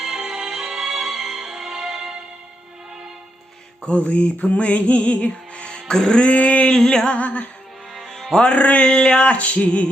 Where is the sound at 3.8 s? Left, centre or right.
Left.